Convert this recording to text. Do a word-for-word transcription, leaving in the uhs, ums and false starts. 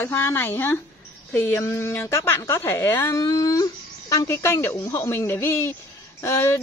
Hoa này ha, thì các bạn có thể đăng ký kênh để ủng hộ mình để vi.